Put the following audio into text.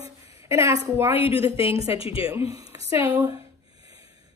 And ask why you do the things that you do. So